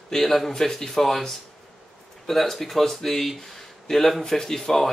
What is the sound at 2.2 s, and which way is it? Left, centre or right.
Speech, centre.